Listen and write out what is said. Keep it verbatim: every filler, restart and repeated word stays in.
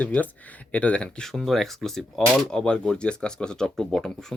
Viewers, এটা দেখেন কি সুন্দর exclusive all over gorgeous কাজ করা আছে top to bottom, খুব সুন্দর।